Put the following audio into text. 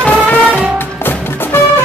(no speech)